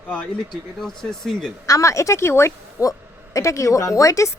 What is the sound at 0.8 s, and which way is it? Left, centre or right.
Speech, centre.